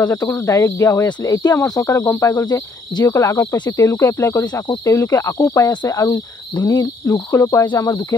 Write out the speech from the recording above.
হাজাৰ টকাটো ডাইৰেক্ট দিয়া হৈ আছিলে। এতিয়া আমাৰ চৰকাৰে গম পাই গ'ল যে যিসকলে আগত পাইছে তেওঁলোকে এপ্লাই কৰিছে, আকৌ তেওঁলোকে আকৌ পাই আছে আৰু ধনী লোকসকলেও পাই আছে, আমাৰ দুখীয়া।